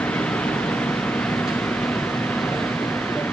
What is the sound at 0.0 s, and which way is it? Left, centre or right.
Vehicle, left.